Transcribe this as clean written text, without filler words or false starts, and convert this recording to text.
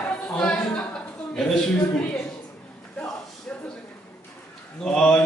Горящую избу. Да, я тоже. Ну,